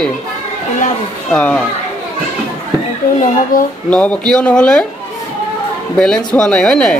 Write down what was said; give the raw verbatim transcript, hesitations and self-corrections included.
ওলাব। অঁ। এইটো নহ'ব। নহ'ব। কিয় নহ'লে? বেলেঞ্চ হোৱা নাই, হয় নাই?